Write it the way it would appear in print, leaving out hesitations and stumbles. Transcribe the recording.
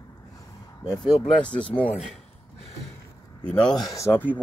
Man, feel blessed this morning. You know, some people